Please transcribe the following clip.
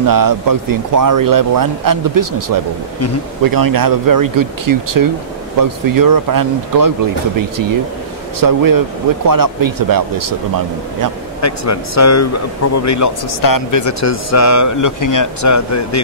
Both the inquiry level and the business level. We're going to have a very good Q2, both for Europe and globally for BTU. So we're quite upbeat about this at the moment. Yep. Excellent. So probably lots of stand visitors looking at the